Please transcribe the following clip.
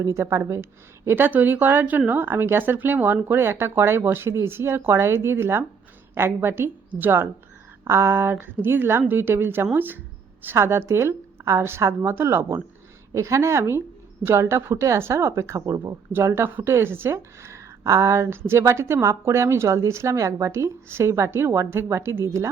নিতে পারবে। এটা তৈরি করার জন্য আমি গ্যাসের ফ্লেম অন করে একটা কড়াই বসিয়ে দিয়েছি, আর কড়াইয়ে দিয়ে দিলাম এক বাটি জল, আর দিয়ে দিলাম 2 টেবিল চামচ সাদা তেল আর স্বাদ মতো লবণ। এখানে আমি জলটা ফুটে আসার অপেক্ষা করব। জলটা ফুটে এসেছে, আর যে বাটিতে মাপ করে আমি জল দিয়েছিলাম এক বাটি, সেই বাটির অর্ধেক বাটি দিয়ে দিলাম।